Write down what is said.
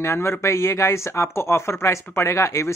रुपये। ये गाइस आपको ऑफर प्राइस पे पड़ेगा। एवी।